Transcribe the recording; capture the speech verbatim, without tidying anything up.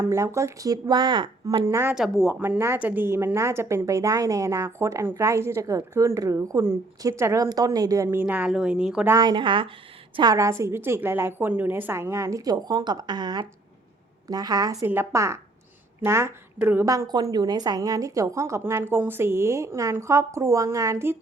แล้วก็คิดว่ามันน่าจะบวก มันน่าจะดี มันน่าจะเป็นไปได้ในอนาคตอันใกล้ที่จะเกิดขึ้น หรือคุณคิดจะเริ่มต้นในเดือนมีนาเลยนี้ก็ได้นะคะ ชาวราศีพิจิกหลาย ๆ คนอยู่ในสายงานที่เกี่ยวข้องกับอาร์ต นะคะ ศิลปะ นะ หรือบางคนอยู่ในสายงานที่เกี่ยวข้องกับงานกงสี งานครอบครัว งานที่